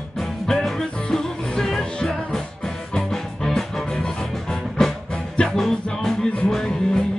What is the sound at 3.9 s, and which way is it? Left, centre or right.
Music, centre.